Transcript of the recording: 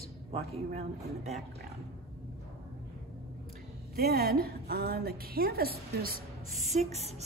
walking around in the background. Then on the canvas, there's six